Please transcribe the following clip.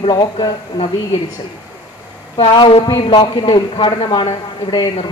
Block നവീകരിച്ചത്. അപ്പോൾ ആ OP ബ്ലോക്കിന്റെ ഉദ്ഘാടനമാണ് ഇവിടെ.